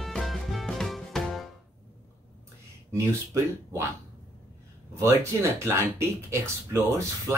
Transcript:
Newspill 1. Virgin Atlantic explores